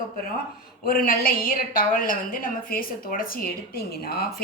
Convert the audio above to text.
அப்புறம் ஒரு நல்ல ஈர டவலில் வந்து நம்ம ஃபேஸை தொடச்சி எடுத்தீங்கன்னா.